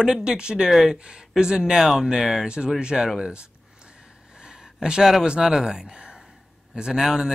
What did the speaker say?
In the dictionary, there's a noun there. It says what a shadow is. A shadow is not a thing. It's a noun in the